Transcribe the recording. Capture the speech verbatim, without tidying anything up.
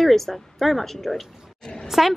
Series though, very much enjoyed. Same.